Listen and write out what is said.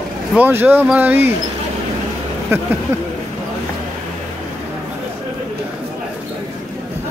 Bonjour mon ami.